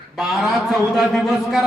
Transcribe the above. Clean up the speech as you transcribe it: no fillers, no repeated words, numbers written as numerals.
12-14 दिवस करा.